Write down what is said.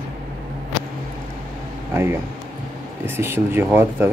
Aí, ó. Esse estilo de roda, tá vendo?